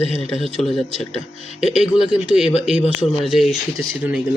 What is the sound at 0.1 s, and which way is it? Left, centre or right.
Speech, left.